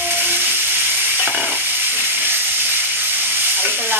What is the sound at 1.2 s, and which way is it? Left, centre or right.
Sizzle, right.